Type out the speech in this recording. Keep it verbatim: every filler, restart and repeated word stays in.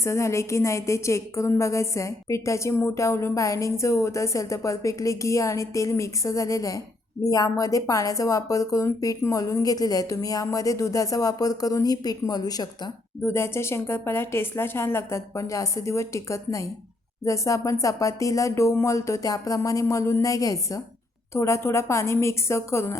झाले की नाही ते चेक करून बघायचं आहे. पिठाची मूठ आवळून बाइंडिंग जर होत असेल तर परफेक्टली घी आणि तेल मिक्स झालेलं आहे. मी यामध्ये पाण्याचा वापर करून पीठ मळून घेतलेलं आहे. तुम्ही यामध्ये दुधाचा वापर करूनही पीठ मळू शकता. दुधाच्या शंकरपाळ्या टेस्टला छान लागतात, पण जास्त दिवस टिकत नाही. जसं आपण चपातीला डो मळतो त्याप्रमाणे मळून नाही घ्यायचं. थोडा थोडा पाणी मिक्स करून.